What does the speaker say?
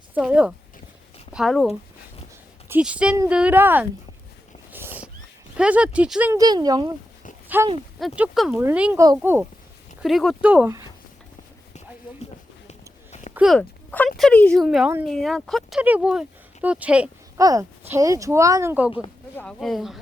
있어요. 바로 디센드란. 그래서 디센드 영상 조금 올린 거고, 그리고 또 그 컨트리 휴먼이랑 컨트리보이도 제가 제일 좋아하는 거고. 예.